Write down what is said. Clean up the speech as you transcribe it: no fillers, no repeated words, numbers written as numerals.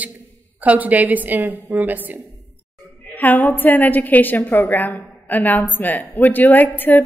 Coach Davis in room S2. Hamilton Education Program announcement. Would you like to